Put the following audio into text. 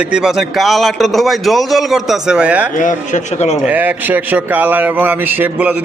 দেখতেই পাচ্ছেন কালারটা তো ভাই জল জল করতেছে ভাই। হ্যাঁ, 100 100 কালার ভাই। 100 100 কালার। এবং আমি শেপগুলো যদি